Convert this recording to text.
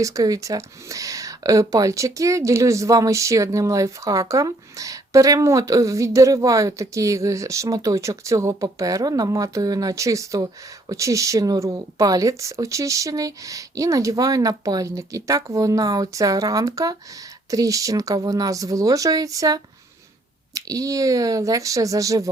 Тріскаються пальчики. Ділюсь з вами ще одним лайфхаком. Відриваю такий шматочок цього паперу, наматую на чисту очищену палець очищений і надіваю на пальник. І так вона, оця ранка, тріщинка, вона зволожується і легше заживає.